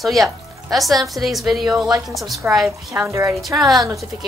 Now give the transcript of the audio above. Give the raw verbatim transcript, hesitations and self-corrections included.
So yeah, that's the end of today's video. Like and subscribe if you haven't already. Turn on that notification.